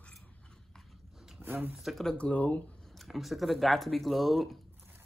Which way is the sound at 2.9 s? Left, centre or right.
Centre.